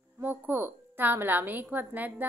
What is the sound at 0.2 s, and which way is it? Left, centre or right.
A woman's voice, right.